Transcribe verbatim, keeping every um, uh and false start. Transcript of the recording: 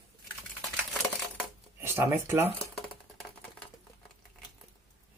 Esta mezcla.